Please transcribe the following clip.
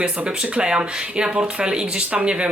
Sobie przyklejam i na portfel i gdzieś tam, nie wiem,